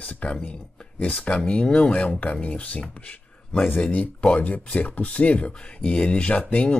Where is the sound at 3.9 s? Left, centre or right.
Left.